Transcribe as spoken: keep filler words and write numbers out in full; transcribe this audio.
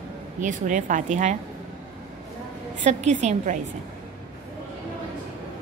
ये सूरह फातिहा है, सबकी सेम प्राइस है।